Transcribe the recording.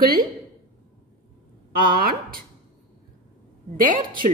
Aunt, their children.